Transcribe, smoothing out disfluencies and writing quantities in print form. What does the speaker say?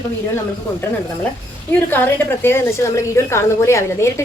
ഇപ്പോൾ വീഡിയോയിൽ നമുക്ക് കൊണ്ടുവരുന്നുണ്ട്. നമ്മൾ ഈ ഒരു കളറിന്റെ പ്രത്യേകത എന്ന് വെച്ചാൽ നമ്മൾ വീഡിയോയിൽ കാണുന്ന പോലെ ആവില്ല. നേരിട്ട്.